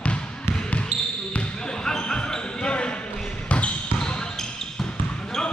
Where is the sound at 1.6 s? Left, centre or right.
Centre.